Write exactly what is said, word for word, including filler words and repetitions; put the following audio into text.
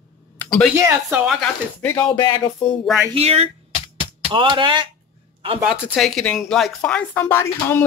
But yeah, so I got this big old bag of food right here. All that. I'm about to take it and like find somebody homeless.